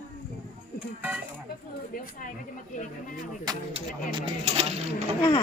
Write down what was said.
ก็คือเดี๋ยวทรายก็จะมาเทข้างหน้าเลยค่ะ เนี่ยค่ะ